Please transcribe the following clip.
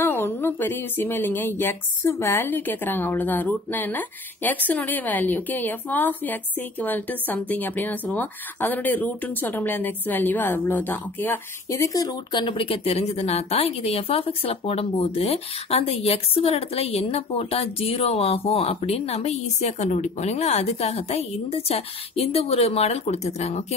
ஒன்றும் பெரிய விஷயமே இல்லைங்க. எக்ஸ் வேல்யூ கேட்குறாங்க, அவ்வளோதான். ரூட்னா என்ன? எக்ஸினுடைய value. Okay, f of x equal to something அப்படின்னு சொல்லுவோம். அதனுடைய ரூட்டுன்னு சொல்கிறோம்ல, அந்த எக்ஸ் வேல்யூ அவ்வளோதான். ஓகேவா? இதுக்கு ரூட் கண்டுபிடிக்க தெரிஞ்சதுன்னா தான் இதை எஃப் ஆஃப் எக்ஸில் போடும்போது அந்த எக்ஸ் வர இடத்துல என்ன போட்டால் ஜீரோ ஆகும் அப்படின்னு நம்ம ஈஸியாக கண்டுபிடிப்போம் இல்லைங்களா? அதுக்காகத்தான் இந்த ஒரு மாடல் கொடுத்துருக்குறாங்க. ஓகே.